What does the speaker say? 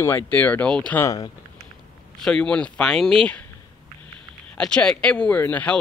Right there the whole time. So you want to find me? I check everywhere in the house.